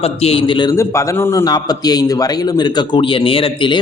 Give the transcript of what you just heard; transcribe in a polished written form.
45 11:45 வரையிலும் இருக்கக்கூடிய நேரத்திலே.